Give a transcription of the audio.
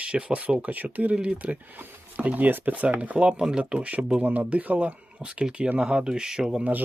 Ще фасовка 4 літри. Є спеціальний клапан для того, щоб вона дихала, оскільки я нагадую, що вона